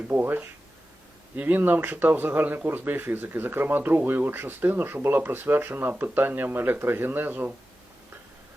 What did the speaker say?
Богач. І він нам читав загальний курс біофізики, зокрема другу його частину, що була присвячена питанням електрогенезу.